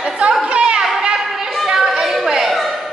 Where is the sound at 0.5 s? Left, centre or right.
Right.